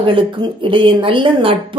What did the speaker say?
களுக்கும் இடையே நல்ல நட்பு.